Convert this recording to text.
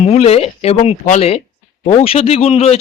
মূলে এবং ফলে ঔষধি গুণ রয়েছে।